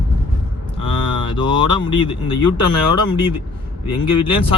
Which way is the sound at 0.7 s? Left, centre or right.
Centre.